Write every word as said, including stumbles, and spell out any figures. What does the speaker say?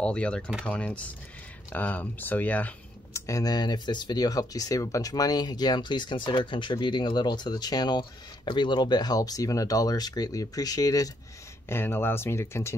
All the other components. Um, so yeah. And then if this video helped you save a bunch of money, again, please consider contributing a little to the channel. Every little bit helps, even a dollar is greatly appreciated and allows me to continue.